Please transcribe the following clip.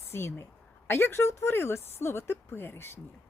Ціни. А як же утворилось слово "теперішній"?